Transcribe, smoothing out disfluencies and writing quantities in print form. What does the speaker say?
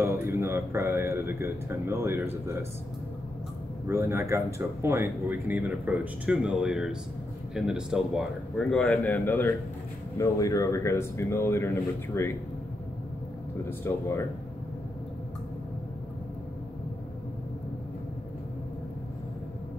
Even though I've probably added a good 10 milliliters of this, really not gotten to a point where we can even approach 2 milliliters in the distilled water. We're gonna go ahead and add another milliliter over here. This will be milliliter number 3 to the distilled water.